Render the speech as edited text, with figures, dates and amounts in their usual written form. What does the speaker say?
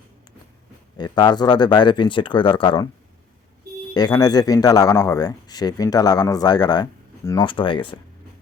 এই তার জোড়াতে বাইরে পিন সেট করে দেওয়ার কারণ, এখানে যে পিনটা লাগানো হবে সেই পিনটা লাগানোর জায়গাটায় নষ্ট হয়ে গেছে।